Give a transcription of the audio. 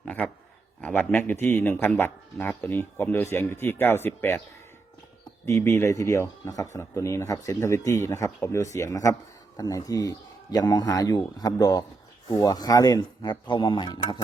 นะครับ วัตต์ max อยู่ที่ 1,000 วัตต์นะครับ ตัวนี้ความเร็วเสียงอยู่ที่ 98 dB เลยทีเดียวนะครับสำหรับตัวนี้นะครับ sensitivity นะครับความเร็วเสียงนะครับท่านไหนที่ยังมองหาอยู่นะครับ ดอกตัวคาเลนนะครับเข้ามาใหม่นะครับ